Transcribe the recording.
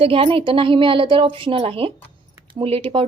तर घ्या, नाही तर नाही मिळालं तर ऑप्शनल आहे. मुलेठी पावडर.